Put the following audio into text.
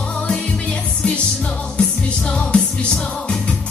И мне смешно, смешно, смешно.